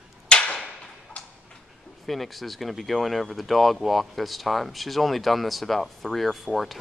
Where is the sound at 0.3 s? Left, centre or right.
Left.